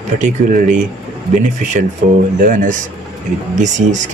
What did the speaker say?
Particularly beneficial for learners with busy